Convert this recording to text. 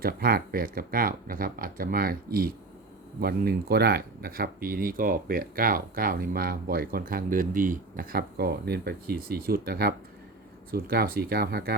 จะพลาด 8 กับ 9 นะครับ อาจจะมาอีก วันหนึ่งก็ได้นะครับ ปีนี้ก็8 9 9 นี่มาบ่อยค่อนข้างเดินดีนะครับ ก็เน้นไปขีด4ชุดนะครับ 09 49 59